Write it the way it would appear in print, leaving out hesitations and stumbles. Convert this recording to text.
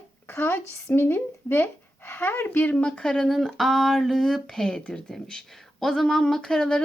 K cisminin ve her bir makaranın ağırlığı P'dir demiş. O zaman makaraların